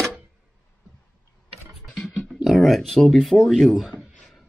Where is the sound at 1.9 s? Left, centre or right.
Centre.